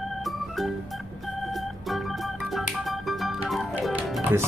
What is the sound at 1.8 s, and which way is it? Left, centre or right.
Music, centre.